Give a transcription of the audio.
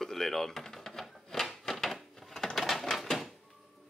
Put the lid on.